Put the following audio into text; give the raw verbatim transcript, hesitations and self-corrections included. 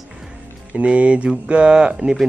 Ini juga ini.